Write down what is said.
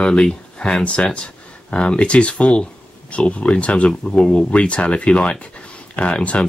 Early handset. It is full, sort of, in terms of retail, if you like, in terms